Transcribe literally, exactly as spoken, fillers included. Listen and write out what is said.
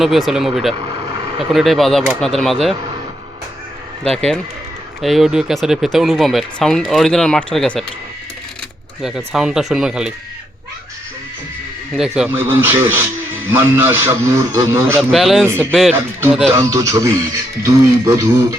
জনপ্রিয় ছিল মুভিটা। এখন এটাই বাজাবো আপনাদের মাঝে। দেখেন, এই অডিও ক্যাসেটের ভেতরে অনুপমের sound, original master cassette. দেখেন, সাউন্ডটা শুনবেন খালি, দেখছো? এবং শেষ মান্না, শাবনূর ও মৌসুমী balance bed এক দুর্দান্ত ছবি দুই বধূ।